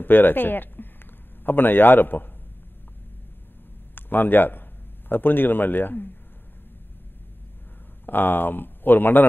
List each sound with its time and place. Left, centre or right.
0.0 s a man's voice: left
3.9 s a man's voice: left
8.0 s speech: left